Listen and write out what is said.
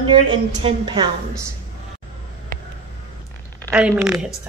110 pounds. I didn't mean to hit stop.